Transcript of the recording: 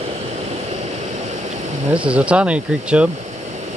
This is a tiny creek chub.